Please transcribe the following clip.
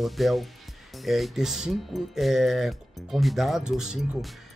Hotel e ter 5 convidados ou 5